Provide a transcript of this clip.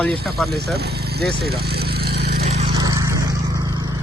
చేసినా పర్లేదు సార్. జై శ్రీరామ్.